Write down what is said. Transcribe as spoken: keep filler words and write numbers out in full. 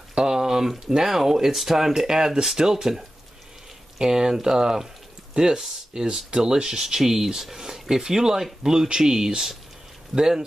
Um, now it's time to add the Stilton. And uh, this is delicious cheese. If you like blue cheese, then